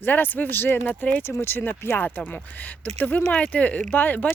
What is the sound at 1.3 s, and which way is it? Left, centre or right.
Speech, left.